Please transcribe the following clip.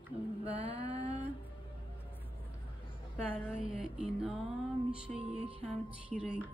و برای اینا می‌شه یکم تیرگی.